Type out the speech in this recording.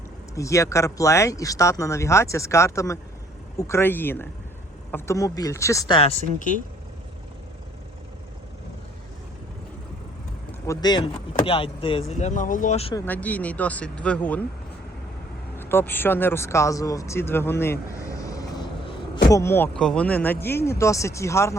Є CarPlay і штатна навігація з картами України. Автомобіль чистесенький. 1,5 дизеля, наголошую. Надійний досить двигун. Хто б що не розказував, ці двигуни Фомоко, вони надійні, досить і гарно.